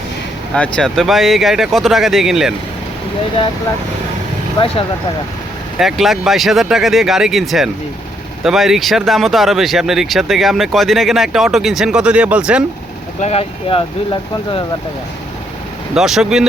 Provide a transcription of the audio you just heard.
আচ্ছা, তো ভাই এই গাড়িটা কত টাকা দিয়ে কিনলেন? এটা 1,22,000 টাকা। 1,22,000 টাকা দিয়ে গাড়ি কিনছেন। জি। তো ভাই রিক্সার দামও তো আরও বেশি। আপনি রিক্সা থেকে আপনি কয়দিন আগে না একটা অটো কিনছেন, কত দিয়ে বলছেন? 2,50,000 টাকা। দর্শকবিন্দু।